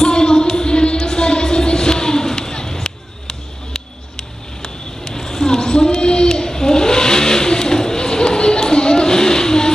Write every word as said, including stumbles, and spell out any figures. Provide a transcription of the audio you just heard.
さあ、今ホイッスルが鳴りました。だいさんセッション。さあ、これ、オーバー同じ感じますね。